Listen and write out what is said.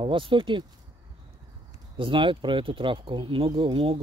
Востоке знают про эту травку. Много-много.